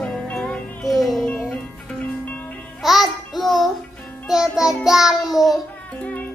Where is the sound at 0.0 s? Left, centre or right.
Centre.